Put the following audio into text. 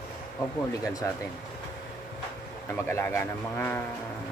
Opo, legal sa atin na mag-alaga ng mga